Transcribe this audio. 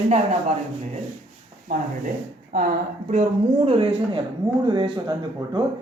ரெண்டாவது நான் பாருங்க பிள்ளைகள், மாணவர்களே, இப்படி ஒரு மூணு ரேஷியோ தந்து போட்டு.